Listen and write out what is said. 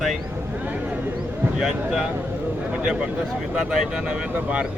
ताई यांचा, म्हणजे फक्त स्मिताताईच्या नव्हे तर भारतीय.